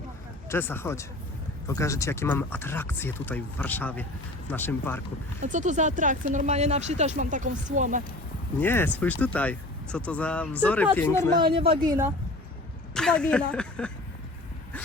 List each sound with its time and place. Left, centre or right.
0.4 s speech: centre
5.4 s speech: right
8.5 s speech: centre
11.3 s speech: right
11.9 s speech: centre
12.9 s a woman's voice: centre